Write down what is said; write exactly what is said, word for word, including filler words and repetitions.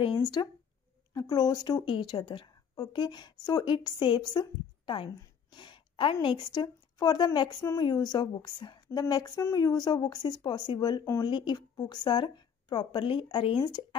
Arranged close to each other. Okay, so it saves time. And next, for the maximum use of books. The maximum use of books is possible only if books are properly arranged.